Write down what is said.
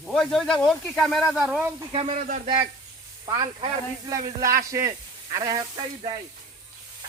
ওই যে ওই যে, ওর কি ক্যামেরা ধর, ওর কি ক্যামেরা ধর, দেখ পান খায় আর ভিজলা ভিজলা আসে, আরে একটাই দেয়।